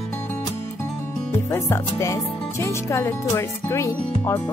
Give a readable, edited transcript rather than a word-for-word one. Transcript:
If a substance change color towards green or